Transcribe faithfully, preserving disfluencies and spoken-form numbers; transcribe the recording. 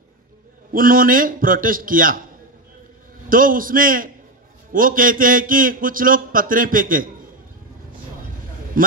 उन्होंने प्रोटेस्ट किया। तो उसमें वो कहते हैं कि कुछ लोग पत्थरें फेंके।